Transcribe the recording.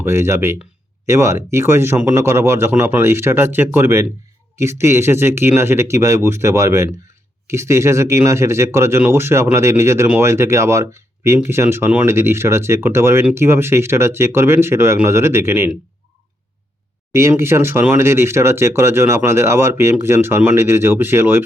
হয়ে যাবে। এবার ইকেওয়াইসি সম্পন্ন করার পর যখন আপনারা স্ট্যাটাস চেক করবেন, কিস্তি এসেছে কি না সেটা কীভাবে বুঝতে পারবেন? কিস্তি এসেছে কি না সেটা চেক করার জন্য অবশ্যই আপনাদের নিজেদের মোবাইল থেকে আবার PM Kisan Samman নিধির status check করতে পারবেন। কীভাবে সেই স্ট্যাটাস চেক করবেন সেটাও এক নজরে দেখে নিন। PM Kisan Samman নিধির status check করার জন্য আপনাদের আবার পিএম কিষাণ সম্মান নিধির যে অফিসিয়াল ওয়েব